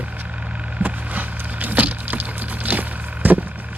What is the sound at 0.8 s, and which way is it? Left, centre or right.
Vehicle, right.